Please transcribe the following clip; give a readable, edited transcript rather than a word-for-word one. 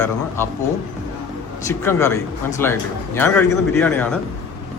അപ്പവും ചിക്കൻ കറിയും. മനസ്സിലായില്ലേ? ഞാൻ കഴിക്കുന്ന ബിരിയാണിയാണ്.